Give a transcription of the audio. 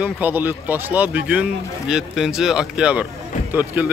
Qadrli yurtdoshlar, bugun 7 oktyabr. To'rtko'l.